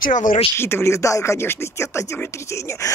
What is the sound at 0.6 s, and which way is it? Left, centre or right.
Speech, left.